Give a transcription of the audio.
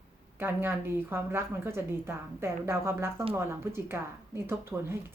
การงานดีความรักมันก็จะดีตาม แต่ดาวความรักต้องรอหลังพฤศจิกานี่ทบทวนให้อีก